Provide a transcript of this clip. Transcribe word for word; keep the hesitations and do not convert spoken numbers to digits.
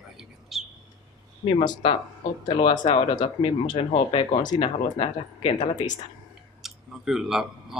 Kentässä. Millaista ottelua sä odotat, millaisen H P K sinä haluat nähdä kentällä tiistaina? No kyllä,